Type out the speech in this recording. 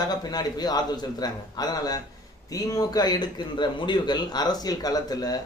பின்னாடி போய் ஆறுதல் செலுத்துறாங்க. அதனால திமுக எடுக்கின்ற முடிவுகள் அரசியல் களத்துல